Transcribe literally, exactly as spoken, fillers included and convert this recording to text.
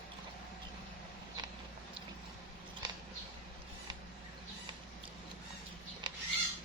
(no speech)